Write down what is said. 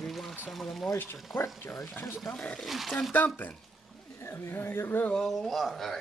We want some of the moisture. Quick, George, just dump it. I'm dumping. Yeah, you're going to get rid of all the water. All right.